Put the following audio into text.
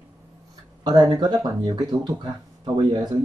Ở đây nó có rất là nhiều cái thủ thuật ha. Thôi bây giờ.